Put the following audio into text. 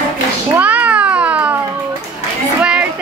Wow! Swerte.